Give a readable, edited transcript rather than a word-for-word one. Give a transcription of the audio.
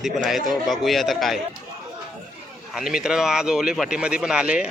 पण आहे तो बघूया आता काय. आणि मित्रांनो, आज ओले फाटीमध्ये पण आले.